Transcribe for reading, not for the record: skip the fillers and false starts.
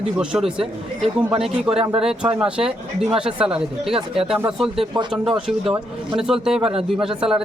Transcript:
2 বছর হয়েছে। এই কোম্পানি কী করে, আমরা 6 মাসে 2 মাসের স্যালারি দেয়, ঠিক আছে? এতে আমরা চলতে প্রচণ্ড অসুবিধা হয়, মানে চলতেই পারে না 2 মাসের স্যালারি।